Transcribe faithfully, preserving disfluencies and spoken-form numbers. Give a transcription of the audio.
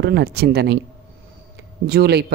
நற்சிந்தனை. ஜூலை.